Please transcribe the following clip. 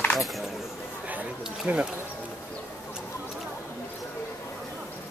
Okay.